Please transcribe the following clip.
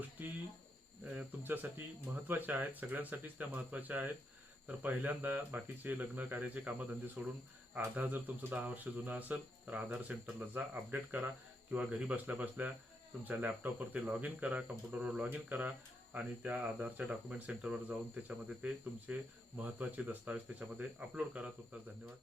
गोष्टी तुमच्यासाठी महत्त्वाच्या आहेत, सगळ्यांसाठीच त्या महत्त्वाच्या आहेत. तर पहिल्यांदा बाकीचे लग्न कार्याचे कामधंदे सोडून आधार जर तुमचं 10 वर्ष जुनं असेल तर आधार सेंटरला जा, अपडेट करा किंवा घरी बसल्या बसल्या तुमच्या लॅपटॉपवर ते लॉग इन करा, कम्प्युटरवर लॉग इन करा आणि त्या आधारच्या डॉक्युमेंट सेंटरवर जाऊन त्याच्यामध्ये ते तुमचे महत्त्वाचे दस्तावेज त्याच्यामध्ये अपलोड करा. तुर्तास धन्यवाद.